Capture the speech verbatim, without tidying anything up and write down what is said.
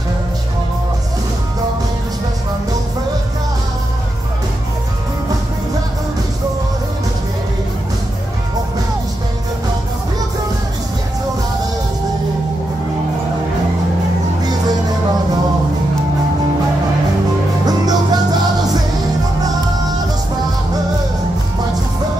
Spaß, doch meine Schwester laufen kann. Pack mich Sache, wie wohin es geht. Auch wenn ich denke, kaum was wir können, ich jetzt und alles weh. Wir sind immer noch. Du kannst alles sehen und alles machen, weil zu